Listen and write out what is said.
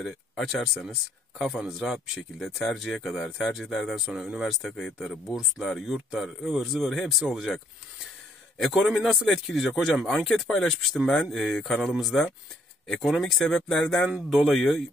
Açarsanız kafanız rahat bir şekilde tercihe kadar, tercihlerden sonra üniversite kayıtları, burslar, yurtlar, ıvır zıvır hepsi olacak. Ekonomi nasıl etkileyecek hocam? Anket paylaşmıştım ben kanalımızda. Ekonomik sebeplerden dolayı.